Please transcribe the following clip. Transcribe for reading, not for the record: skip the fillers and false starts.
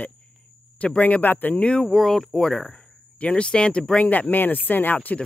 To bring about the new world order. Do you understand? To bring that man of sin out to the